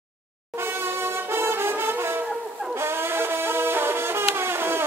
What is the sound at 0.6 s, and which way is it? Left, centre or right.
Brass instrument, right.